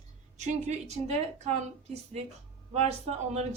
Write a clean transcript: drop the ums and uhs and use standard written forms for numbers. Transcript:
Çünkü içinde kan, pislik varsa onların